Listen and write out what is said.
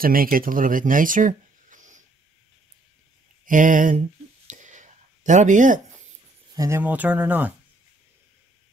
to make it a little bit nicer. And that'll be it. And then we'll turn it on.